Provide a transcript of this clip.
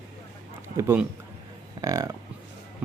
এবং।